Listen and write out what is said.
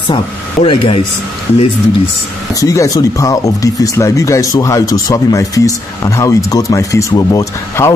Alright guys, let's do this. So you guys saw the power of Deepfacelive. You guys saw how it was swapping my face and how it got my face well, but how